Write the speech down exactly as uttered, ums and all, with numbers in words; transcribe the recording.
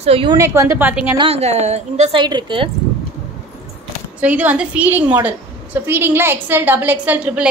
So unique வந்து பார்த்தீங்கன்னா அங்கே இந்த சைடு இருக்குது. ஸோ இது வந்து feeding model. So ஃபீடிங்கில் X L, double X L, triple.